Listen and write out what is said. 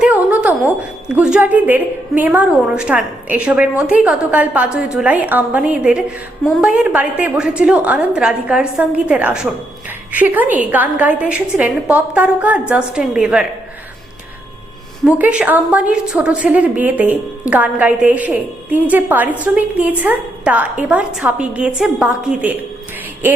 অন্যতম গুজরাটিদের মেমারু অনুষ্ঠান। এসবের মধ্যেই গতকাল 5ই জুলাই আম্বানিদের মুম্বাইয়ের বাড়িতে বসেছিল অনন্ত রাধিকার সঙ্গীতের আসর। সেখানেই গান গাইতে এসেছিলেন পপ তারকা জাস্টিন বিবার। মুকেশ আম্বানির ছোট ছেলের বিয়েতে গান গাইতে এসে তিনি যে পারিশ্রমিক নিয়েছেন তা এবার ছাপিয়ে গিয়েছে বাকিদের।